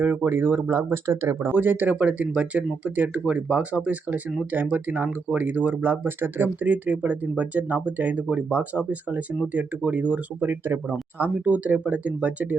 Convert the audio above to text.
7 கோடி. இது ஒரு பிளாக் பஸ்டர் திரைப்படம். பூஜை திரைப்படத்தின் பட்ஜெட் 38 கோடி. Box office collection 154 கோடி. இது ஒரு பிளாக் பஸ்டர் திரைப்படம். 3 திரைப்படத்தின் பட்ஜெட் 45 கோடி. Box office collection 108 கோடி. இது ஒரு சூப்பர் ஹிட் திரைப்படம். சாமி 2 திரைப்படத்தின் பட்ஜெட்.